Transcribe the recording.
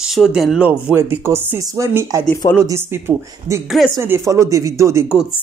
Show them love well, because since when me I dey follow these people, the grace when they follow Davido, they go.